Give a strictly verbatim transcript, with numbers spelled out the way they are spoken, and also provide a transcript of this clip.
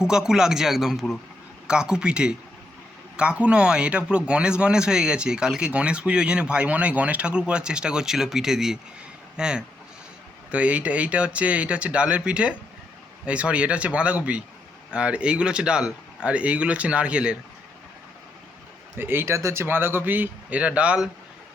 কাকু লাগছে একদম পুরো কাকু পিঠে। কাকু নয়, এটা পুরো গণেশ গণেশ হয়ে গেছে। কালকে গণেশ পুজো, ওই জন্য ভাই মনে হয় গণেশ ঠাকুর করার চেষ্টা করছিল পিঠে দিয়ে। হ্যাঁ, তো এইটা এইটা হচ্ছে এইটা হচ্ছে ডালের পিঠে, এই সরি, এটা হচ্ছে বাঁধাকপি, আর এইগুলো হচ্ছে ডাল, আর এইগুলো হচ্ছে নারকেলের। এইটাতে হচ্ছে বাঁধাকপি, এটা ডাল।